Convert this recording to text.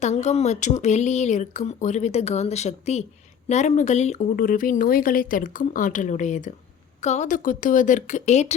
தங்கம் மற்றும் வெள்ளியில் இருக்கும் ஒருவித காந்த சக்தி நரம்புகளில் ஊடுருவி நோய்களை தடுக்கும் ஆற்றலுடையது. காது குத்துவதற்கு ஏற்ற.